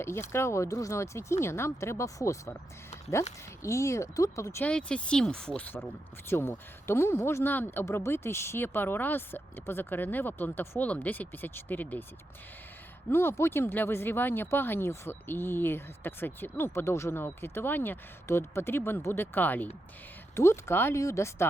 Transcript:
Яскравого дружного цвітіння нам треба фосфор. Да? І тут виходить 7 фосфору в цьому. Тому можна обробити ще пару раз позакоренево плантафолом 10-54-10. Ну, а потім для визрівання паганів і, так сказати, ну, подовженого квітування, то потрібен буде калій. Тут калію достатньо.